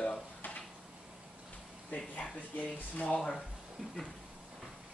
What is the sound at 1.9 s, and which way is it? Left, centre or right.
Speech, left.